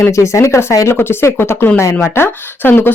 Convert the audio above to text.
చేశాను. ఇక్కడ సైడ్లకు వచ్చేసి ఎక్కువ తక్కువ ఉన్నాయన్నమాట. సో అందుకోసం.